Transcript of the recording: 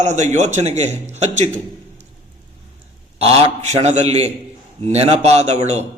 ಯೋಚನೆಗೆ ಹಚ್ಚಿತು. ಆ ಕ್ಷಣದಲ್ಲಿ ನೆನಪಾದವಳು.